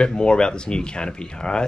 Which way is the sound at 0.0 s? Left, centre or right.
Left.